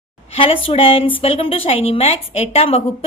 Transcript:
Hello students, welcome to Shiny Maths. எட்டாம் வகுப்பு.